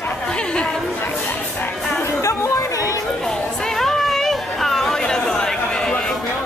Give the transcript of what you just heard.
Good morning. Say hi. Oh, he doesn't like me.